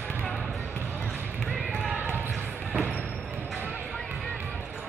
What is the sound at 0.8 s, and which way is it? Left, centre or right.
Basketball bounce, right.